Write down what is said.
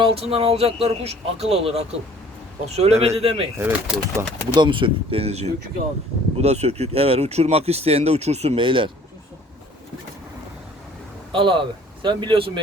Altından alacakları kuş akıl alır akıl. Bak söylemedi demeyin. Evet dostlar. Bu da mı sökük Denizciğim? Sökük abi. Bu da sökük. Evet, uçurmak isteyen de uçursun beyler. Al abi. Sen biliyorsun.